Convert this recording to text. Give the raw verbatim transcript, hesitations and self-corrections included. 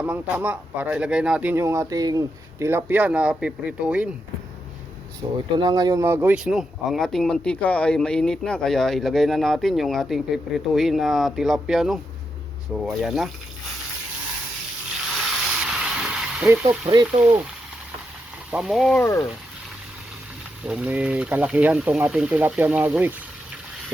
Tamang-tama para ilagay natin yung ating tilapia na piprituhin. So ito na ngayon mga gawiks, no. Ang ating mantika ay mainit na, kaya ilagay na natin yung ating piprituhin na tilapia, no. So ayan na. Prito prito pa more. So may kalakihan tong ating tilapia mga gawiks.